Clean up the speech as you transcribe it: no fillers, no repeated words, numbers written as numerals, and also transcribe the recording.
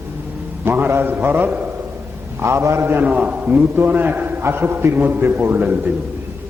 মহারাজ ভরত আবার যেন নূতন এক আসক্তির মধ্যে পড়লেন তিনি।